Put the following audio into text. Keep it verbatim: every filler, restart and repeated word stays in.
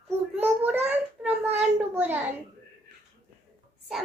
Kurma Purana, Brahmanda Purana.